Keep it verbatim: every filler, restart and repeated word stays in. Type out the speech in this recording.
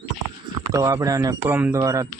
તો આપણે આને ક્રોમ દ્વારા.